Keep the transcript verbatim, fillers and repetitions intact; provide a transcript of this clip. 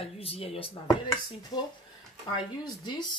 I use here just now, very simple. I use this.